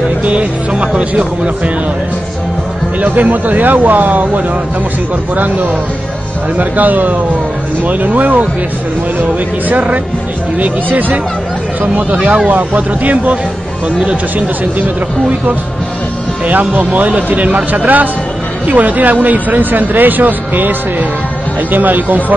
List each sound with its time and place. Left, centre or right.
0.2 s speech: right
3.0 s speech: right
5.3 s speech: right
14.8 s speech: right
21.7 s speech: right